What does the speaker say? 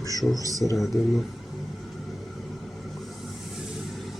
Пішов всередину.